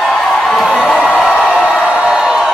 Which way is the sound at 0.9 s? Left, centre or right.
Centre.